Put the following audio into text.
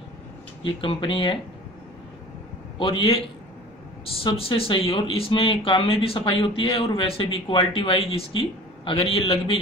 ये कंपनी है और ये सबसे सही, और इसमें काम में भी सफाई होती है और वैसे भी क्वालिटी वाइज इसकी अगर ये लग भी।